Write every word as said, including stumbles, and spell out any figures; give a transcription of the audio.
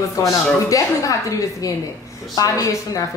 What's going on. We definitely gonna have to do this again then. Five years from now.